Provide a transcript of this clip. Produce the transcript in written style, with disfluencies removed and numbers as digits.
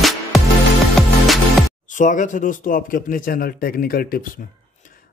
स्वागत है दोस्तों आपके अपने channel technical tips में।